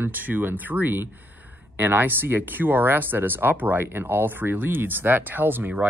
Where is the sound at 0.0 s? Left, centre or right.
Right.